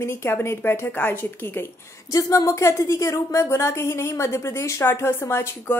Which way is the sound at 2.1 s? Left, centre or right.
Left.